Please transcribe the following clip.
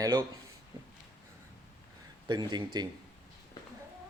ลูก ตึงจริง ๆ